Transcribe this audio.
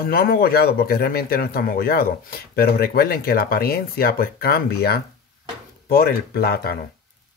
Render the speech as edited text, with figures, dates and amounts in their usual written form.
No amogollado, porque realmente no está amogollado. Pero recuerden que la apariencia pues cambia por el plátano.